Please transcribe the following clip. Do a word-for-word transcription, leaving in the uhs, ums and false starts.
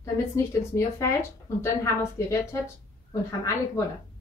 Damit es nicht ins Meer fällt. Und dann haben wir es gerettet und haben alle gewonnen.